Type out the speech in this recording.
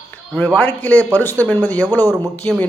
நம்முடைய வாழ்க்கையிலே பரிசுத்தம் என்பது எவ்வளோ ஒரு முக்கியம்.